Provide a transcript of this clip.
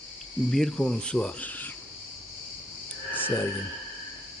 Bir konusu var serginin.